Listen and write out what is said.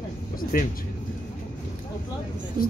Stimmt.